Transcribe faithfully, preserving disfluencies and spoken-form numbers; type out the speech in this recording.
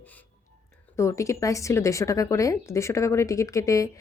তো ticket price ছিল দেড়শো টাকা করে। তো দেড়শো টাকা করে টিকিট কেটে।